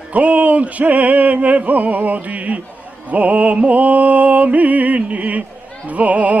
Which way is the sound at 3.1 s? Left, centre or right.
Right.